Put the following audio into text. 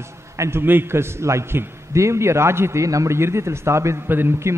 And to make us like Him. தேவனுடைய ராஜ்யத்தை நம்முடைய இருதயத்தில் ஸ்தாபிப்பதன் முக்கிய.